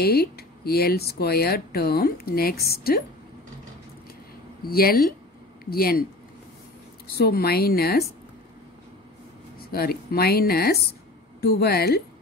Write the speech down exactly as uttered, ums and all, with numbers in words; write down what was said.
Eight L square term. Next L N. So minus, sorry, minus twelve.